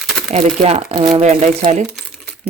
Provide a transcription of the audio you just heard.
ഏതൊക്കെയാണ് വേണ്ടത് വെച്ചാൽ.